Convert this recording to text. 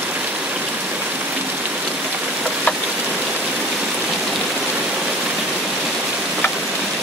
(no speech)